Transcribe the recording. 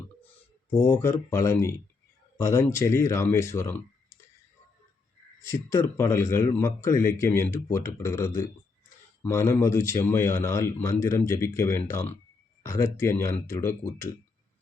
போகர் பழனி, பதஞ்சலி ராமேஸ்வரம். சித்தர் பாடல்கள் மக்கள் இலக்கியம் என்று போற்றப்படுகிறது. மனமது செம்மையானால் மந்திரம் ஜபிக்க வேண்டாம். அகத்திய ஞானத்தினுடைய கூற்று.